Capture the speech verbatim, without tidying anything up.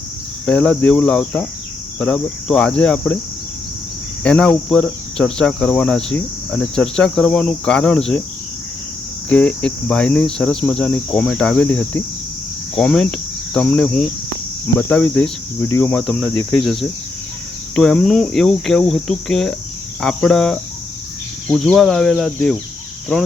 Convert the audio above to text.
પહેલાં દેવ લાવતા, બરાબર? તો આજે આપણે એના ઉપર ચર્ચા કરવાના છીએ અને ચર્ચા કરવાનું કારણ છે કે એક ભાઈની સરસ મજાની કોમેન્ટ આવેલી હતી. કોમેન્ટ તમને હું બતાવી દઈશ, વિડીયોમાં તમને દેખાઈ જશે. તો એમનું એવું કહેવું હતું કે આપણા પૂજવા લાવેલા દેવ ત્રણ.